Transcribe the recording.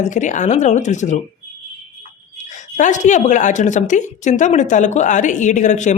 ಅಧಿಕಾರಿ ಆನಂದ್ರವರು ತಿಳಿಸಿದರು. ರಾಷ್ಟ್ರೀಯ ಹಬ್ಬಗಳ ಆಚರಣಾ ಸಮಿತಿ, ಚಿಂತಾಮಣಿ ತಾಲೂಕು ಆರ್ಯ ಈಡಿಗರ ಕ್ಷೇಮ.